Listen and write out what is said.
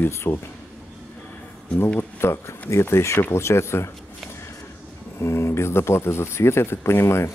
900. Ну вот так. И это еще получается без доплаты за цвет, я так понимаю.